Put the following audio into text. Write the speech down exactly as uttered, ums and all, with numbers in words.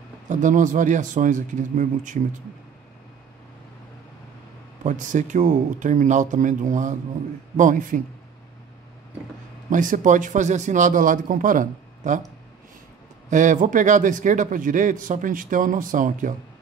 Tá dando umas variações aqui nesse meu multímetro. Pode ser que o, o terminal também de um lado, vamos ver. Bom, enfim. Mas você pode fazer assim lado a lado e comparando, tá? É, vou pegar da esquerda para a direita só para a gente ter uma noção aqui, ó.